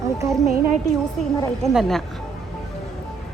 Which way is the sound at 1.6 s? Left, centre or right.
Centre.